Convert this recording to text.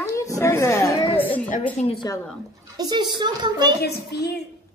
Look at that. Here, everything is yellow. Is it so comfy? Like his feet.